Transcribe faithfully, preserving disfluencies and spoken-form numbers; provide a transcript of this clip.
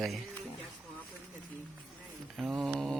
ย โอ้